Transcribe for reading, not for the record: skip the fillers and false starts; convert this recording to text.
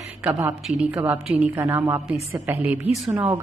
कबाब चीनी। कबाब चीनी का नाम आपने इससे पहले भी सुना होगा।